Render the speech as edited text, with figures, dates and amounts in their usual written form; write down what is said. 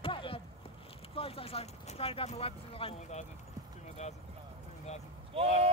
Sorry. I'm trying to grab my weapons in the line. 1,000, 2 1,000, 3 1,000.